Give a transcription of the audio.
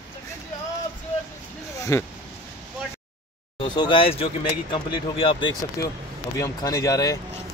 तो so guys जो कि मैगी कंप्लीट हो गई, आप देख सकते हो। अभी हम खाने जा रहे हैं।